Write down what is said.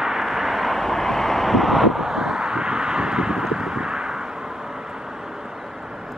(no speech)